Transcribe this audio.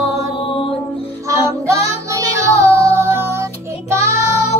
Hanggang ngayon, ikaw.